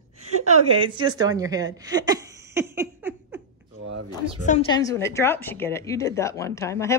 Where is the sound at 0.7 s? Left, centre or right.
Centre.